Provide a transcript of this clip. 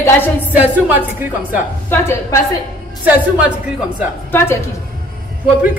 Dégagez ici. C'est sur moi tu cries comme ça. Toi, tu es passé. C'est sur moi tu cries comme ça. Toi, tu es qui? Faut plus.